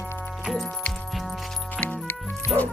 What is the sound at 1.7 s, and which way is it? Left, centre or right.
Music, left.